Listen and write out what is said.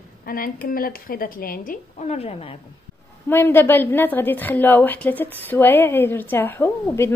أنا نكمل هاد الفخيضات اللي عندي ونرجع معكم. المهم دابا البنات غادي تخلوها واحد 3 السوايع يرتاحوا وبيد.